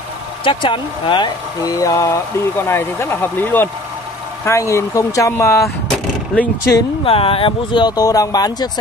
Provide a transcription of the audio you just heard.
Chắc chắn. Đấy, thì đi con này thì rất là hợp lý luôn. 2009 và em Vũ Duy Ô tô đang bán chiếc xe.